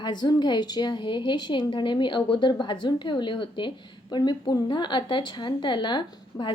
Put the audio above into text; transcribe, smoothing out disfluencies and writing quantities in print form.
भाजून घ्यायचे आहे. हे शेंगदाणे मी अगोदर भाजून ठेवले होते, पण मी पुन्हा आता छान त्याला.